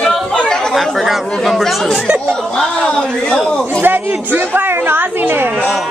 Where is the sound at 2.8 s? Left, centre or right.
Left.